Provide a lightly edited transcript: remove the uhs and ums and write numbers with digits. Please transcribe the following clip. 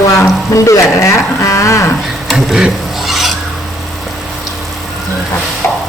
มันเดือดแล้ว นี่ค่ะ